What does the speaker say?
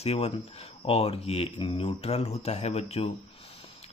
7 और ये न्यूट्रल होता है बच्चों।